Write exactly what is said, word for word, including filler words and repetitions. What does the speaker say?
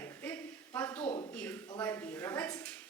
Потом их лоббировать.